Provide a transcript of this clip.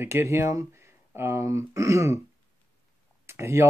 To get him. He